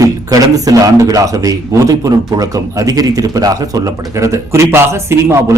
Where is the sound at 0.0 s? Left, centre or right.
Right.